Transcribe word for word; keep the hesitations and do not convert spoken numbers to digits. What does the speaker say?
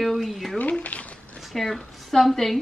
U, care something.